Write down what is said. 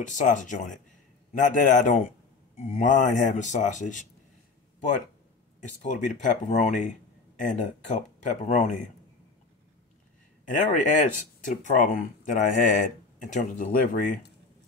With sausage on it. Not that I don't mind having sausage, but it's supposed to be the pepperoni and the cup pepperoni. And that already adds to the problem that I had in terms of delivery.